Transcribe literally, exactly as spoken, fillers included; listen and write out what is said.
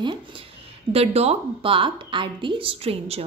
हैं। The dog barked at the stranger.